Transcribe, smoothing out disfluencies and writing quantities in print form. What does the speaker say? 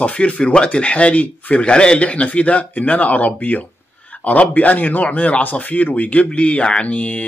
عصافير في الوقت الحالي في الغلاء اللي إحنا فيه ده ان أنا اربيها، أربي انهي نوع من العصافير ويجيب لي يعني.